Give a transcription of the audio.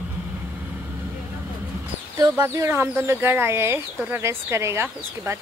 तो भाभी और हम दोनों घर आए हैं, थोड़ा रेस्ट करेगा, उसके बाद।